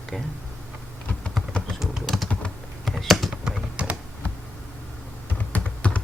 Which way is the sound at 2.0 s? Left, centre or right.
Centre.